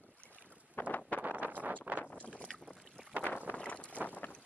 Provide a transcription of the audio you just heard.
(no speech)